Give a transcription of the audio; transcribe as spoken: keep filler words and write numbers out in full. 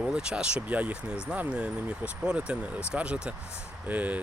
Час, щоб я їх не знав, не, не міг оспорити, не оскаржити. Е,